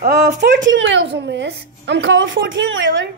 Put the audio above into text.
14 wheels on this. I'm calling 14 wheeler.